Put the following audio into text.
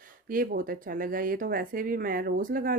ये बहुत अच्छा लगा। ये तो वैसे भी मैं रोज़ लगा।